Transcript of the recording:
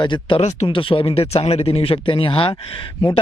पाहिजे, तरच तुमचं सोयाबीन ते चांगल्या रीतीने येऊ शकते. आणि हा मोठा.